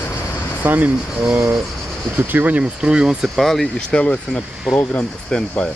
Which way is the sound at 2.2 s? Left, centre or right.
Right.